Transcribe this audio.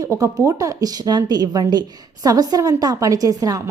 ఒక పూట విశ్రాంతి ఇవ్వండి. సంవత్సరమంతా పనిచేసిన.